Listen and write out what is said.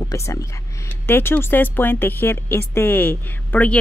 Amiga. De hecho, ustedes pueden tejer este proyecto.